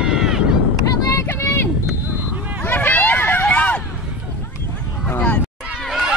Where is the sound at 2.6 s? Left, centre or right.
Left.